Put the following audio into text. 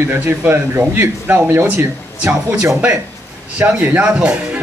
得这份荣誉，让我们有请巧妇九妹、乡野丫头。